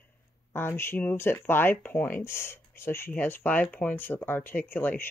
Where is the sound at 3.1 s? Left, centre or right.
Left.